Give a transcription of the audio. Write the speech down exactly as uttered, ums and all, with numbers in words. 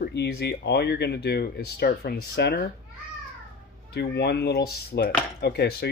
Easy. All you're gonna do is start from the center, do one little slit. Okay, so